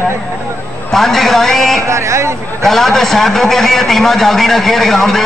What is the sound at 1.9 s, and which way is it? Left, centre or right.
Speech, right.